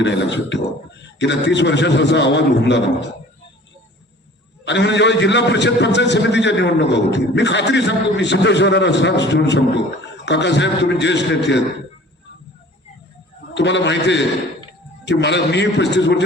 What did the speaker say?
नाही, लक्षात ठेवा. गेल्या 30 वर्षात असा आवाज घुमला नव्हता. आणि म्हणून ज्यावेळी जिल्हा परिषद, पंचायत समितीच्या निवडणुका होती, मी खात्री सांगतो, मी सिद्धेश्वराला साक्ष ठेवून सांगतो, काकासाहेब, तुम्ही ज्येष्ठ नेते आहेत, तुम्हाला माहिती आहे की मी 35 वर्ष.